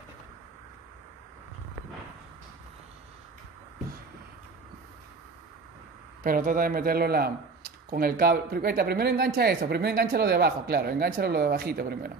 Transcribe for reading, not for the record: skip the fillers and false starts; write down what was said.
Pero trata de meterlo con el cable. Ahí está, primero engancha eso, primero engancha lo de abajo, claro, engancha lo de abajito primero.